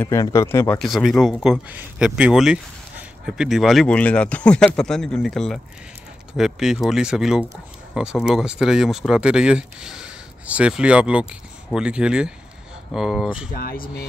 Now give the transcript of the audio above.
पे एंड करते हैं। बाकी सभी लोगों को हैप्पी होली, हैप्पी दिवाली बोलने जाता हूँ यार, पता नहीं क्यों निकल रहा है। तो हैप्पी होली सभी लोगों को, और सब लोग हंसते रहिए, मुस्कुराते रहिए, सेफली आप लोग होली खेलिए। और आइज में।